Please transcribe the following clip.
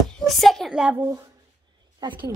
Second level. Guys, can you